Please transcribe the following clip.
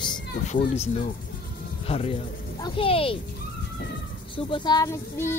The phone is low. Hurry up. Okay. Supersonic speed.